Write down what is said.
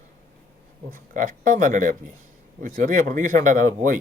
കഷ്ടം തന്നെ അപ്പി. ഒരു ചെറിയ പ്രതീക്ഷ ഉണ്ടായിരുന്നു, അത് പോയി.